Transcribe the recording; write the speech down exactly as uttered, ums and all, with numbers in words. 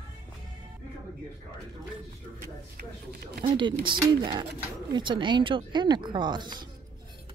I didn't see that. It's an angel and a cross.